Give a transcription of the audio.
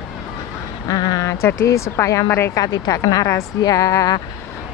Nah, jadi supaya mereka tidak kena razia.